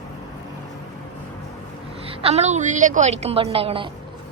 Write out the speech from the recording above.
നമ്മൾ ഉള്ളിലൊക്കെ അടിക്കുമ്പോ ഉണ്ടാവണേ.